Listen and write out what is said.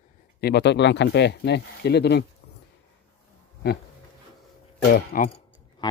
นี่บ่าวต้นกำลังคันแฟนี่จะเลือดตัวหนึง เออเอา